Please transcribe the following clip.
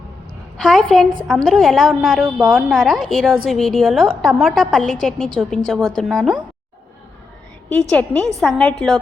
Hi friends, అందరూ ఎలా ఉన్నారు? బాగున్నారా? ఈరోజు వీడియోలో టమోటా పల్లీ చట్నీ చూపించబోతున్నాను. ఈ చట్నీ సంగటిలో.